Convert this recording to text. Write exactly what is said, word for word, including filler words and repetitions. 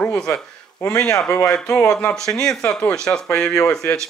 Кукуруза. У меня бывает то одна пшеница, то сейчас появилась ячмень.